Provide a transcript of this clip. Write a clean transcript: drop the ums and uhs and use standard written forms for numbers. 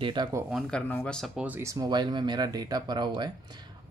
Data को on करना होगा। सपोज़ इस मोबाइल में मेरा डेटा पड़ा हुआ है।